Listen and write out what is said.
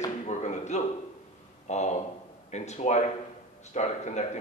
We were going to do until I started connecting.